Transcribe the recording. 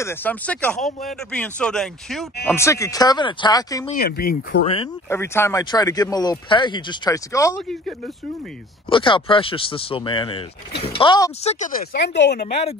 This. I'm sick of Homelander being so dang cute. I'm sick of Kevin attacking me and being cringe. Every time I try to give him a little pet, he just tries to go, oh, look, he's getting the zoomies. Look how precious this little man is. Oh, I'm sick of this. I'm going to Madagascar.